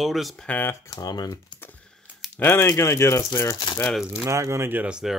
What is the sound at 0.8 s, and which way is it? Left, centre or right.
Speech, left.